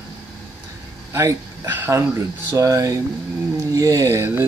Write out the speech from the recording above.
800, so yeah,